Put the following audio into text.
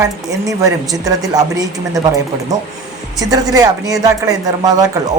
എന്നിവരും ചിത്രത്തിൽ അഭിനയിക്കുമെന്ന് പറയപ്പെടുന്നു. ചിത്രത്തിലെ അഭിനേതാക്കളെ നിർമ്മാതാക്കൾ.